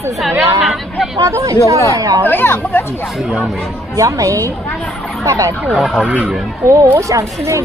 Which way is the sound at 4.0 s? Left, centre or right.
Right.